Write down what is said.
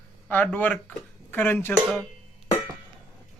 Hard work करन छता।